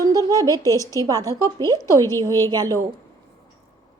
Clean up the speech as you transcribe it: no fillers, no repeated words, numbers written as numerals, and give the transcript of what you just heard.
সুন্দরভাবে টেস্টি বাঁধাকপি তৈরি হয়ে গেল।